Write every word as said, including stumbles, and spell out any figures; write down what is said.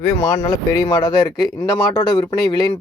மாடு நல்லா பெரிய மாடாக தான் இருக்குது. இந்த மாட்டோட விற்பனை விலைன்னு.